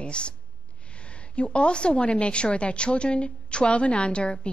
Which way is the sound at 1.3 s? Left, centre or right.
Left.